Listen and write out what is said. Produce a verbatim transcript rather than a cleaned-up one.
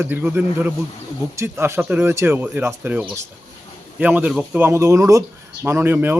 দীর্ঘদিন ধরে ভুগ- ভুগছি, তার সাথে রয়েছে এই রাস্তার এই অবস্থা। এই আমাদের বক্তব্য, আমাদের অনুরোধ মাননীয় মেয়র।